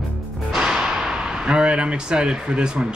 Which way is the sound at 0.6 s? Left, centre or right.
Centre.